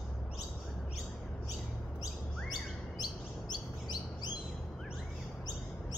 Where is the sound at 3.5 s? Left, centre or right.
Left.